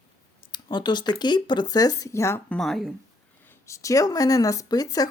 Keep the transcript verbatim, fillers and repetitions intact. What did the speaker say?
Отож, такий процес я маю. Ще в мене на спицях.